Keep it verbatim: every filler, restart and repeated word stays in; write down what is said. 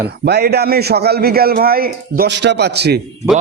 ভাই এটা আমি সকাল বিকাল ভাই দশটা পাচ্ছি।